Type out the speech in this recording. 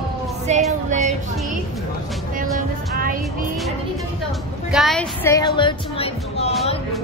Say hello, Chief. Say hello, Miss Ivy. Guys, say hello to my vlog.